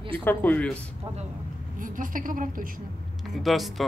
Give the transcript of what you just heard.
И какой вес? Падала. До 100 килограмм точно. До 100.